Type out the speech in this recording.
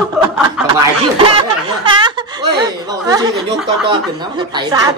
ก็ไหว้คือ โอ้ย เว้าซื่อๆ ก็ยกต่อๆ ขึ้นนะ มันก็ไป สา